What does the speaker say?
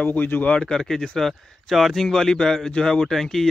वो कोई जुगाड़ करके जिस तरह चार्जिंग वाली जो है वो टैंकी।